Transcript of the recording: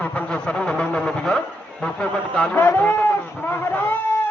Open చేస్తారు నెమ్మది నెమ్మదిగా ఒక్కొక్కటి ఖాళీ. గణేష్ మహారాజ్.